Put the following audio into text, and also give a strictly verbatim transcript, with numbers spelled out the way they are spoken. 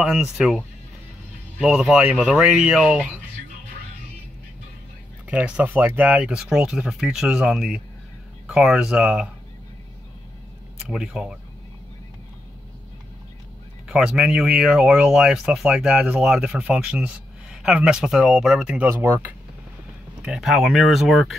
Buttons to lower the volume of the radio. Okay, stuff like that. You can scroll to different features on the car's, uh, what do you call it? Car's menu here, oil life, stuff like that. There's a lot of different functions. Haven't messed with it all, but everything does work. Okay, power mirrors work.